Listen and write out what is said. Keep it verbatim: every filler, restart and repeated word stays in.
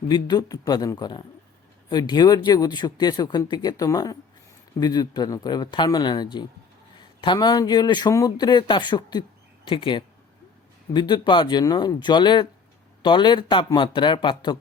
বিদ্যুৎ উৎপাদন করা। ওই ঢেউয়ের যে গতিশক্তি আছে, ওখান থেকে তোমার বিদ্যুৎ উৎপাদন করা। এবার thermal energy. Thermal energy হলো সমুদ্রের তাপশক্তি থেকে বিদ্যুৎ পাওয়ার জন্য জলের তলের তাপমাত্রার পার্থক্য।